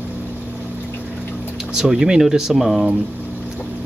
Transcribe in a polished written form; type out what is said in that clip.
So you may notice some